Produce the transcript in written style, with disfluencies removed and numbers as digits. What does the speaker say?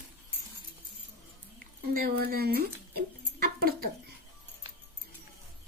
അതേപോലെ തന്നെ അപ്പുറത്തും.